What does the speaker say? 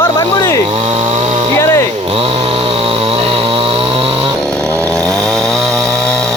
ভাঙবনি কি আরে?